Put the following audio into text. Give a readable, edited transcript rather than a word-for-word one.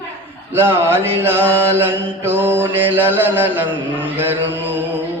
లాలి లాలంటూ నెలలనందరును.